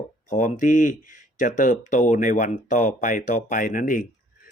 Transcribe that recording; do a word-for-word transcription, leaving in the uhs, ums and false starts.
พร้อมที่จะเติบโตในวันต่อไปต่อไปนั่นเอง